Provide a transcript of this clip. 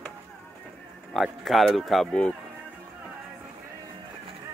A cara do caboclo.